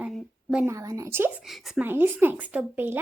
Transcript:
બનાવવાના છે smiley snacks. તો પહેલાં.